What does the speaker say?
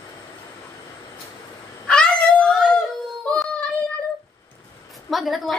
आलू। बहुत गलत हुआ।